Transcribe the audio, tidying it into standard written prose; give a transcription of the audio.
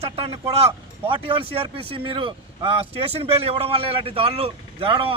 చట్టాన్ని కూడా 41 CrPC మీరు స్టేషన్ బెయిల్ ఇవ్వడం వల్ల ఇలాంటి దాడులు జరగడం.